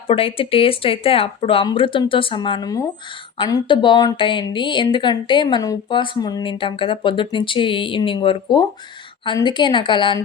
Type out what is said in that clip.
అప్పుడైతే టేస్ట్ అయితే అప్పుడు అమృతంతో సమానము, అంత బాగుంటాయండి. ఎందుకంటే మనం ఉపవాసం ఉండింటాం కదా పొద్దుటి నుంచి ఈవినింగ్ వరకు, అందుకే నాకు అలా.